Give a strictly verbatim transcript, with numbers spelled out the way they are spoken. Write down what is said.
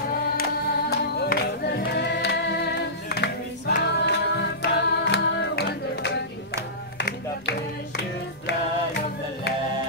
Of the Lamb, there is power, power, wonder-working power in the precious blood of the Lamb.